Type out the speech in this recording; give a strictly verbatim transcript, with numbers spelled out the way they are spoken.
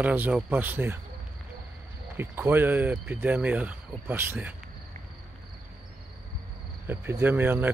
Zaraza opasnija? I koja je epidemija opasnija? Epidemija.